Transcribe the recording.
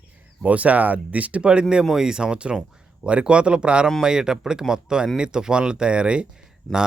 బహుశా దిష్టి పడిందేమో ఈ సంవత్సరం. వరి కోతలు ప్రారంభమయ్యేటప్పటికి మొత్తం అన్ని తుఫాన్లు తయారై.